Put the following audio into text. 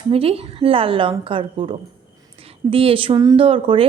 কাশ্মীরি লাল লঙ্কার গুঁড়ো দিয়ে সুন্দর করে।